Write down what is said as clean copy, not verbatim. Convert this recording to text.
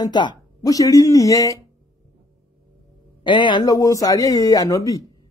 Center, bó ṣe rí nìyẹn. Ẹ à ń lọ wo sàárè ànábì.